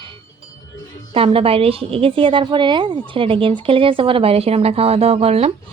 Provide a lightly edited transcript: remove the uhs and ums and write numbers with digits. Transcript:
তা আমরা বাইরে এসে গেছি, তারপরে ছেলেটা গেমস খেলে যাচ্ছে, পরে বাইরে এসে আমরা খাওয়া দাওয়া করলাম।